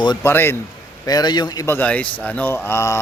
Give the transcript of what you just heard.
Pa rin. Pero yung iba guys, ano,